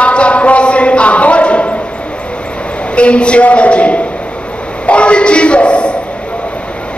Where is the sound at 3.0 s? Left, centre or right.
Left.